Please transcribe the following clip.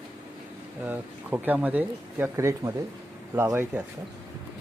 खोक्यामध्ये किंवा क्रेटमध्ये लावायचे असतात.